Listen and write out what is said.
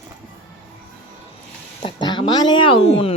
ตาตามาแล้วนู่น